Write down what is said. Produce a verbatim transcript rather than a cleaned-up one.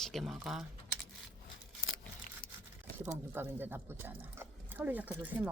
맛있게 먹어. 기본 김밥인데 나쁘지 않아. 허리 잡고 조심히 먹어.